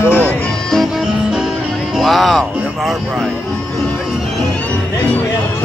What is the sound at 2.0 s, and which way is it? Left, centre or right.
Music, centre.